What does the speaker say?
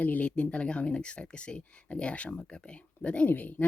Late din talaga kami nag-start kasi nag-aya siyang magkape. But anyway,